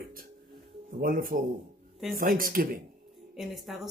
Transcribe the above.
The wonderful Thanksgiving. En Estados